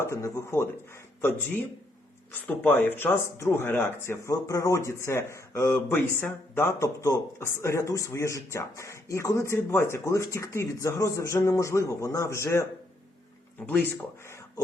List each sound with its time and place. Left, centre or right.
0.0 s a man's voice: left